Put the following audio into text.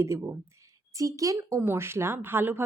দেব। Chicken ও মশলা ভালোভাবে।